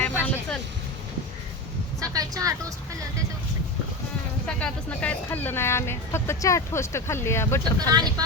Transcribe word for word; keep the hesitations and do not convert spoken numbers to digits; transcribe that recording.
म्हणलं चल. सकाळी चहा टोस्ट खाल्ला त्याच्यावर. हं, सकाळपासून काहीच खाल्लं नाही आम्ही, फक्त चहा टोस्ट खाल्ली, बटर खाल्लं. आणि.